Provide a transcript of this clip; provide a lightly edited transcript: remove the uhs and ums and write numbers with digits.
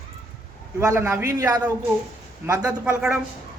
ఇవాళ నవీన్ యాదవ్కు మద్దతు పలకడం.